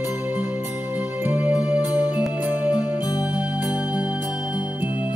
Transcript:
(no speech)